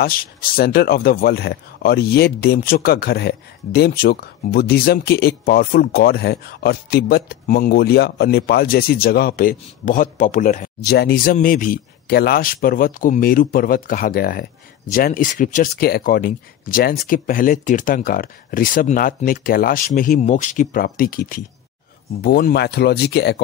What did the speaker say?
Centre of the world है और ये डेमचोक का घर है। डेमचोक बुद्धिज्म के एक पावरफुल गॉड है और तिब्बत, मंगोलिया और नेपाल जैसी जगह पे बहुत पॉपुलर है। जैनिज्म में भी कैलाश पर्वत को मेरू पर्वत कहा गया है। जैन स्क्रिप्चर्स के अकॉर्डिंग जैन्स के पहले तीर्थंकर ऋषभनाथ ने कैलाश में ही मोक्ष की प्राप्ति की थी। बोन माइथोलॉजी के।